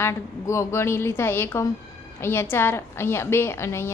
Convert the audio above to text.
8 ગણી લીધા એકમ, અહીંયા 4, અહીંયા 2 અને અહીંયા.